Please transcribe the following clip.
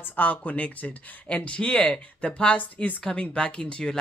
Are connected. And here, the past is coming back into your life.